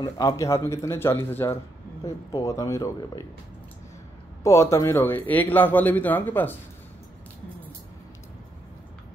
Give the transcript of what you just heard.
आपके हाथ में कितने? 40,000। भाई बहुत अमीर हो गए भाई, बहुत अमीर हो गए। 1 लाख वाले भी तो हैं आपके पास।